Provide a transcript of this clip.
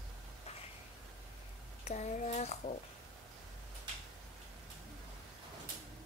Carajo.